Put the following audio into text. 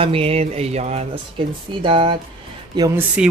Amin, ayan. As you can see that, yung sea.